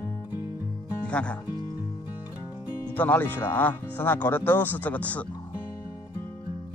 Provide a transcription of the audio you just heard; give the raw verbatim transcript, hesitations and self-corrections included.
你看看，你到哪里去了啊？身上搞的都是这个刺。